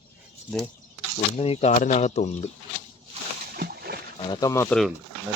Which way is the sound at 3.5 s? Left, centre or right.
Right.